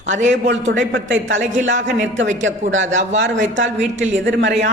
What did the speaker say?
அதேபோல் துடைப்பத்தை தலைகீழாக நிற்க வைக்கக்கூடாது. அவ்வாறு வைத்தால் வீட்டில் எதிர்மறையான